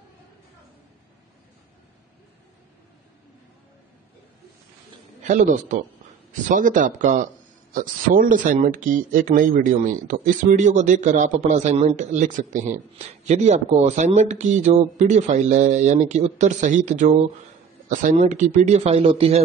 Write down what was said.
Hello दोस्तों, स्वागत है आपका सोल्ड असाइनमेंट की एक नई वीडियो में। तो इस वीडियो को देखकर आप अपना असाइनमेंट लिख सकते हैं। यदि आपको असाइनमेंट की जो पीडीएफ फाइल है, यानी कि उत्तर सहित जो असाइनमेंट की पीडीएफ फाइल होती है,